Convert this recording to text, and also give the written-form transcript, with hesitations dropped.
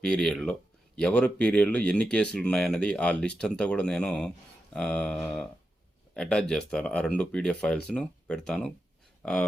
పీరియడ్లో ఎవరి పీరియడ్లో ఎన్ని కేసులు ఉన్నాయనేది ఆ లిస్ట్ అంతా కూడా నేను అటాచ్ చేస్తాను. ఆ రెండు పీడిఎఫ్ ఫైల్స్ను పెడతాను.